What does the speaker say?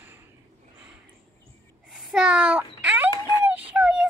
So I'm gonna show you.